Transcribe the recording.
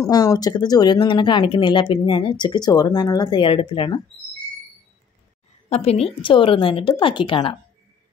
ഉച്ചക്കത്തെ ജോലിയൊന്നും ഇങ്ങനെ കാണിക്കുന്നില്ല. പിന്നെ ഞാൻ ഉച്ചയ്ക്ക് ചോറ് തിന്നാനുള്ള തയ്യാറെടുപ്പിലാണ്. അപ്പം ഇനി ചോറ് തിന്നിട്ട് ബാക്കി കാണാം.